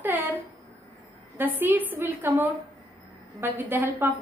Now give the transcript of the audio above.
After the seeds will come out but with the help of